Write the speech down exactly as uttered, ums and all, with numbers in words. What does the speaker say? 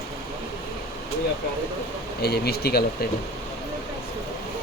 এই যে মিষ্টি কালারটা এটা।